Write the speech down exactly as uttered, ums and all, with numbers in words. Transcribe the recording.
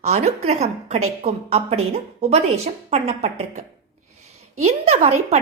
அனுக்கிரகம் கிடைக்கும் அப்படின்னு உபதேசம் பண்ணப்பட்டிருக்கு. இந்த வரைபடம்.